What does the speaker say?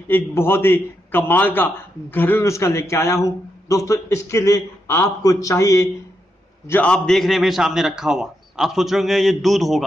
एक बहुत ही कमाल का घरेलू नुस्खा लेके आया हूं। दोस्तों, इसके लिए आपको चाहिए जो आप देख रहे हैं मेरे सामने रखा हुआ, आप सोच रहे होंगे ये दूध होगा।